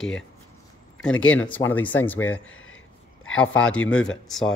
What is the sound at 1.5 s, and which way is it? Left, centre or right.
Speech, centre.